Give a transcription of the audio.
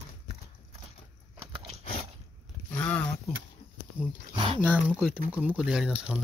ああ、なあ、向こう行って、向こうでやりなさい。